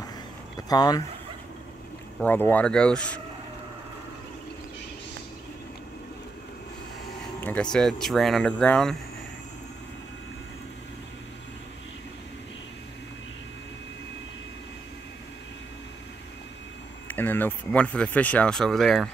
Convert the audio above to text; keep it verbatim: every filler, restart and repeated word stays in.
The pond, where all the water goes. Like I said, it's ran underground. And then the one for the fish house over there.